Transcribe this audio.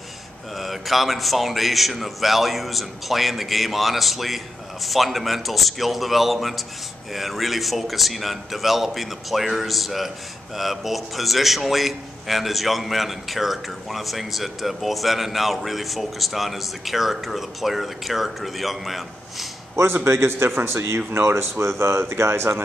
Common foundation of values and playing the game honestly, fundamental skill development, and really focusing on developing the players both positionally and as young men in character. One of the things that both then and now really focused on is the character of the player, the character of the young man. What is the biggest difference that you've noticed with the guys on the